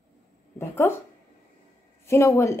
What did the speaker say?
D'accord? فين هو؟